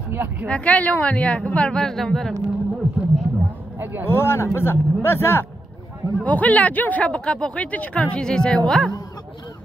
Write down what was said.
Акай ломан як барбар дам дарам. О, ана, биза, биза. Охи лаҷум шабақа бохи ту чӣ қамшин зесай ва?